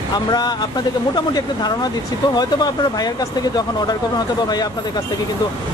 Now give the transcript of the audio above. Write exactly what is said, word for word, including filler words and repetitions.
আমরা আপনাদেরকে মোটামুটি একটা ধারণা দিচ্ছি। তো হয়তো বা আপনারা ভাইয়ের কাছ থেকে যখন অর্ডার করবেন, হয়তো বা ভাইয়া আপনাদের কাছ থেকে কিন্তু।